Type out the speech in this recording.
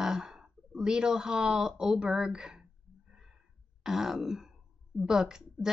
Lidl Hall Oberg book.